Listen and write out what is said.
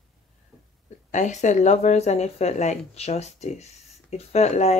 I said lovers and it felt like justice. It felt like